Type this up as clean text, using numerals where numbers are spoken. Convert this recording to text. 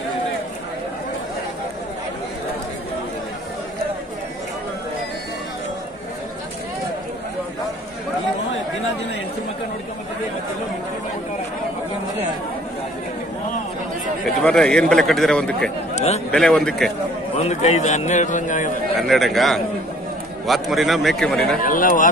ಯಜಮಾನ್ರೆ, ಏನ್ ಬೆಲೆ ಕಟ್ಟಿದ್ರೆ ಒಂದಕ್ಕೆ? ಬೆಲೆ ಒಂದಕ್ಕೆ? ಒಂದಕ್ಕೆ 5 12 ರಂಗ. 12 ಹಂಗ? ವಾತ್ ಮರಿನಾ ಮೇಕೆ ಮರಿನಾ? ಎಲ್ಲ.